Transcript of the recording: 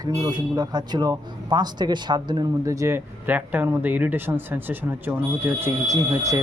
কৃমির ওষুধগুলো খাচ্ছিল, 5 থেকে 7 দিনের মধ্যে যে রেকটামের মধ্যে ইরিটেশন সেন্সেশন হচ্ছে, অনুভূতি হচ্ছে, ইচিং হচ্ছে,